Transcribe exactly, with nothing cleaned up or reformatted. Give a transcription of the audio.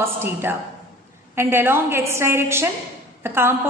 Theta. And along x direction, the component.